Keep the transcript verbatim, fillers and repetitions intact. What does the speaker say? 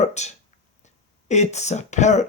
It's a parrot.